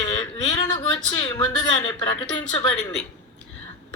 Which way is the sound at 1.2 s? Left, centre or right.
Centre.